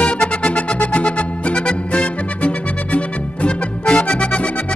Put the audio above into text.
(no speech)